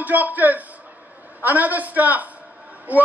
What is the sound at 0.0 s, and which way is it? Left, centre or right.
A man's voice, right.